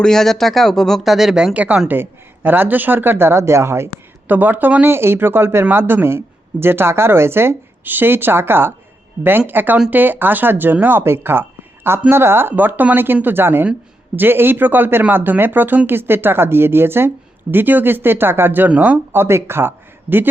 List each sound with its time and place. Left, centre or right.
0.0 s speech: centre
1.5 s speech: centre; by 3.8 s right
4.3 s speech: right